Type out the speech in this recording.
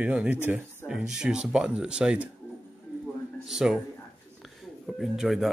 You don't need to. You can just use the buttons at the side. So, hope you enjoyed that.